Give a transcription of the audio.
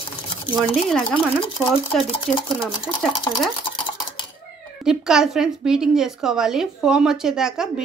ఇవ్వండి, ఇలాగా మనం ఫోర్క్తో డిప్ చేసుకున్నామంటే చక్కగా డిప్ కాదు ఫ్రెండ్స్, బీటింగ్ చేసుకోవాలి. ఫోమ్ వచ్చేదాకా.